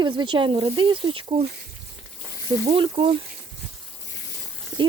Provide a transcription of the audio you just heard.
Звичайно, редисочку, цибульку. І